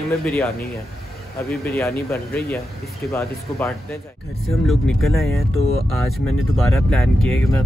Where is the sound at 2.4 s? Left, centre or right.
Centre.